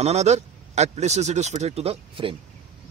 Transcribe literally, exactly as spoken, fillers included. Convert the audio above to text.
Another. At places it is fitted to the frame.